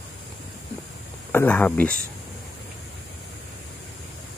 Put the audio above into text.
Alah, habis.